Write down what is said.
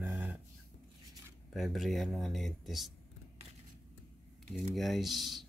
Na 5 riyal mga latest. Yun guys.